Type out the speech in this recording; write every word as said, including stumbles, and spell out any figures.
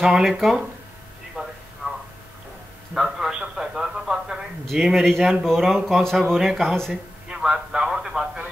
अस्सलाम। जी, डॉक्टर अशरफ साहब बात कर रहे हैं। जी मेरी जान बोल रहा हूँ। कौन सा बोल रहे हैं, कहाँ से? ये बात लाहौर से बात कर रहे हैं।